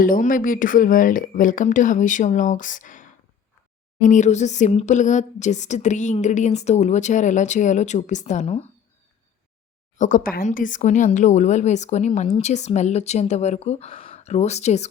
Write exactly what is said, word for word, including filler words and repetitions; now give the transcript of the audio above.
Hello my beautiful world, welcome to Havisha vlogs. నేను ఈరోజు సింపుల్గా జస్ట్ త్రీ ఇంగ్రీడియంట్స్తో ఉలవచారు ఎలా చేయాలో చూపిస్తాను. ఒక ప్యాన్ తీసుకొని అందులో ఉలవలు వేసుకొని మంచి స్మెల్ వచ్చేంత వరకు రోస్ట్ చేసుకో.